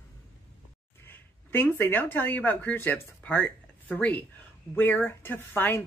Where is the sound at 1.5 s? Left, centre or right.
Left.